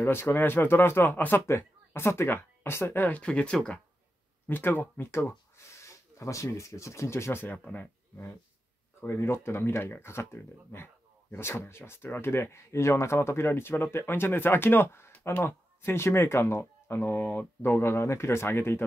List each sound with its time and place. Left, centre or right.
0.0 s speech: left
1.6 s speech: left
3.1 s speech: centre
4.5 s speech: left
6.1 s speech: left
9.0 s speech: left
17.9 s speech: left